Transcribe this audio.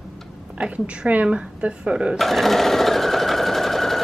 I can trim the photos then.